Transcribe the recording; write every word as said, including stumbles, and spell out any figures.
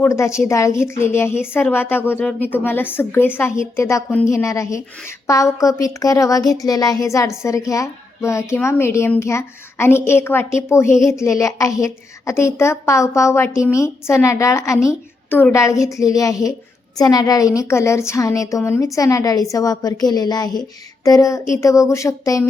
उडदाची डाळ घेतलेली आहे. सर्वात अगोदर मी तुम्हाला सगळे साहित्य दाखवून घेणार आहे. पाव कप इतका रवा घेतलेला आहे, जाडसर घ्या किंवा मीडियम घ्या, आणि एक वाटी पोहे घेतलेले आहेत. आता इथं पाव पाव वाटी मी चणा डाळ आणि तूर डाळ घेतलेली आहे. चणा डाळीने कलर छान येतो म्हणून मी चणा डाळीचा वापर केलेला आहे. तर इथं बघू शकताय मी.